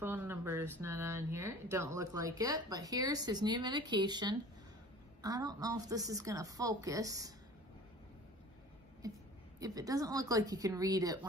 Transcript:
Phone number is not on here. It don't look like it, but here's his new medication. I don't know if this is gonna focus. If it doesn't look like you can read it.